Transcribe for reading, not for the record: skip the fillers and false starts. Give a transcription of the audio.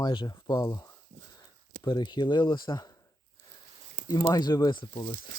Майже впало, перехилилося і майже висипалося.